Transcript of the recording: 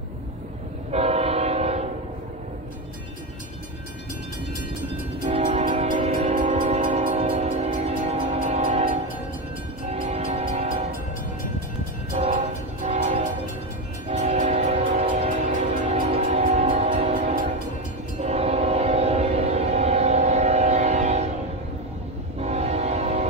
(no speech)